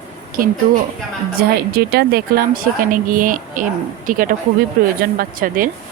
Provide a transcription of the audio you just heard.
কিন্তু যেটা দেখলাম সেখানে গিয়ে এই টিকাটা খুবই প্রয়োজন বাচ্চাদের।